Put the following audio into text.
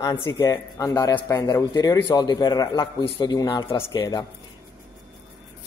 Anziché andare a spendere ulteriori soldi per l'acquisto di un'altra scheda.